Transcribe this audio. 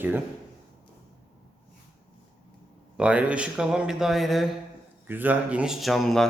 Daire ışık alan bir daire. Güzel geniş camlar.